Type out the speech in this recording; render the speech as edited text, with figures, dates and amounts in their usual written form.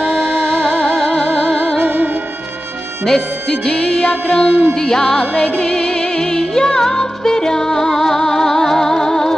Neste dia grande alegria haverá.